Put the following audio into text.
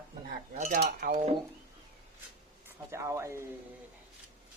มันหักแล้วจะเอา เราจะเอาไอ้